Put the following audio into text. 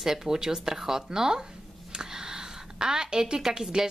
Се е получил страхотно. А ето и как изглежда.